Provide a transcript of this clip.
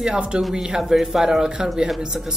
After we have verified our account, we have been successful.